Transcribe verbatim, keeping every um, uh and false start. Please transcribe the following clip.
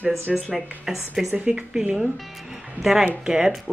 There's just like a specific feeling that I get.